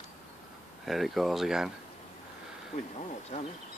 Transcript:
Here it goes again.